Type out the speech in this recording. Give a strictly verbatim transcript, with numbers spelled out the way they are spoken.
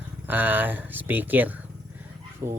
ah, speaker. So